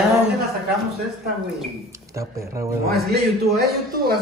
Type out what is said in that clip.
¿Dónde la sacamos esta, güey? Esta perra, güey. Vamos a decirle a YouTube, YouTube.